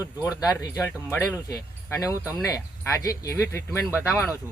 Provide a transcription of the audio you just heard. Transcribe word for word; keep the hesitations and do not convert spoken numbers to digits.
જોરદાર રિઝલ્ટ મળેલું છે અને હું તમને આજે એવી ટ્રીટમેન્ટ બતાવવાનો છું.